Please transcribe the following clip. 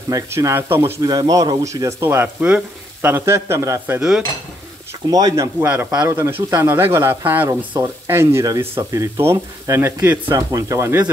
Megcsináltam, most mivel marhahús, ugye ez tovább fő, utána tettem rá fedőt, és akkor majdnem puhára pároltam, és utána legalább háromszor ennyire visszapirítom. Ennek két szempontja van. Nézzétek,